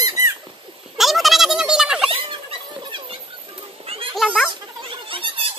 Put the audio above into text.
Nalimutan na niya din yung bilang. Ilan daw?